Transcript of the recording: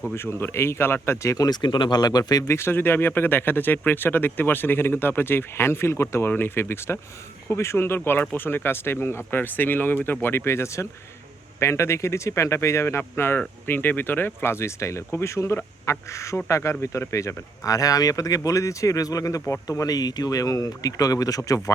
খুবই সুন্দর। এই কালারটা যে কোনো স্কিন টোনে ভালো লাগবে। আর ফেব্রিক্সটা যদি আমি আপনাকে দেখাতে চাই, টেক্সচারটা দেখতে পাচ্ছেন, এখানে কিন্তু আপনার যে হ্যান্ড ফিল করতে পারবেন এই ফেব্রিক্সটা খুবই সুন্দর। গলার পোষণের কাজটা এবং আপনার সেমি লংয়ের ভিতর বডি পেয়ে যাচ্ছেন। প্যান্টটা দেখিয়ে দিচ্ছি, প্যান্টটা পেয়ে যাবেন আপনার প্রিন্টের ভিতরে প্লাজো স্টাইলের, খুবই সুন্দর, 800 টাকার ভিতরে পেয়ে যাবেন। আর হ্যাঁ, আমি আপনাদেরকে বলে দিচ্ছি, এই ড্রেসগুলো কিন্তু বর্তমানে ইউটিউব এবং টিকটকের ভিতরে সবচেয়ে